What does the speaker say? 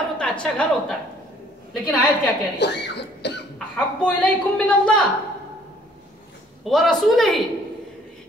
होता है, अच्छा घर होता है। लेकिन आयत क्या कह रही है? अहब्बु इलैकुम मिन अल्लाह व रसूलिही।